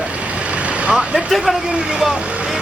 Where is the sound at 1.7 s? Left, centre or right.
Centre.